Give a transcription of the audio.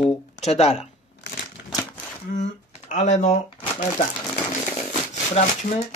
cheddara. Ale no tak. Sprawdźmy.